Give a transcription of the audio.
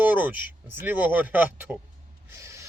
Поруч, з лівого ряду.